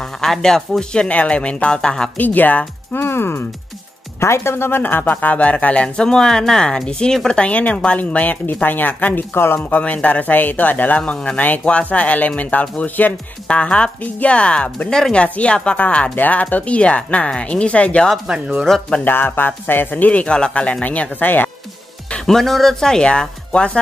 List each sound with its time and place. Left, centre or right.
0.0 s speech: centre
0.9 s speech: left
2.1 s speech: left
2.9 s speech: left
9.7 s speech: left
13.5 s speech: left
14.9 s speech: centre
15.1 s speech: left
16.2 s speech: left
18.2 s speech: centre
19.0 s speech: left
20.8 s speech: left
22.2 s speech: centre